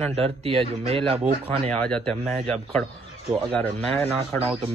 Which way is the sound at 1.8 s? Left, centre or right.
Centre.